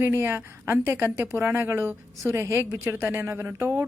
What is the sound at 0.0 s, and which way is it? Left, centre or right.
A woman's voice, right.